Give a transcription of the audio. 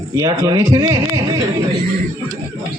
યાઠું નથી ને?